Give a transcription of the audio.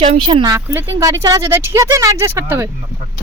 না খুলে তুমি গাড়ি চালাচ্ছে তাই ঠিক আছে না অ্যাডজাস্ট করতে হবে?